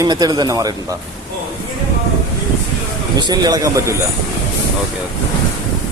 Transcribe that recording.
മെത്തേഡിൽ തന്നെ മാറിയിട്ടുണ്ടോ? മെഷീനിൽ ഇളക്കാൻ പറ്റില്ല. Okay okay.